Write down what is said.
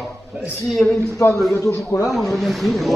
S'il y avait une petite part de gâteau au chocolat, moi j'aurais bien pris. Mais bon.